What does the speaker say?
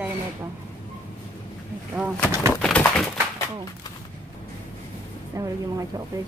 Tayo na ito. Ito. Oh. Nahulog yung mga chocolate.